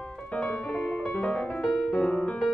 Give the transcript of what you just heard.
(no speech)